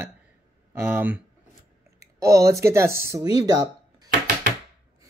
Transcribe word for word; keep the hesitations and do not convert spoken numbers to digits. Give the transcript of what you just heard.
Um, oh, let's get that sleeved up.